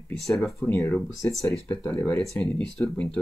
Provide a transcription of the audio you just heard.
Serve a fornire robustezza rispetto alle variazioni di disturbo.